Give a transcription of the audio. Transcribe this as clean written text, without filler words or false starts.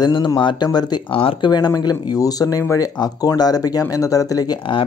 അതിൽ നിന്ന് മാറ്റം വരുത്തി ആർക്ക് വേണമെങ്കിലും യൂസർ നെയിം വഴി അക്കൗണ്ട് ആരംഭിക്കാം എന്ന തരത്തിലേക്ക്.